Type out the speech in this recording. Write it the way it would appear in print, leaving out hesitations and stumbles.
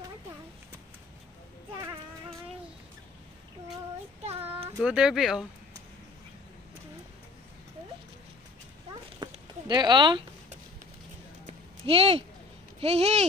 Go there, be, oh. There, oh. Hey! Hey, hey!